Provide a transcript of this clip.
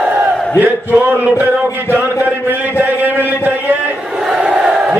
ये चोर लुटेरों की जानकारी मिलनी चाहिए, मिलनी चाहिए।